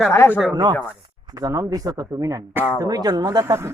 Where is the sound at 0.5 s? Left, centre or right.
Right.